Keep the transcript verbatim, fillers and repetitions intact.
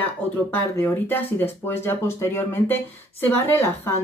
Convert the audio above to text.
Otro par de horitas y después ya posteriormente se va relajando.